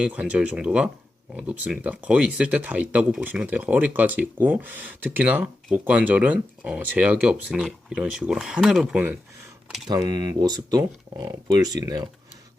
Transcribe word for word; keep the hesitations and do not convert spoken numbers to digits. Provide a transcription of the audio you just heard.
관절 정도가 어, 높습니다. 거의 있을 때 다 있다고 보시면 돼요. 허리까지 있고 특히나 목관절은 어, 제약이 없으니 이런 식으로 하늘을 보는 듯한 모습도 어, 보일 수 있네요.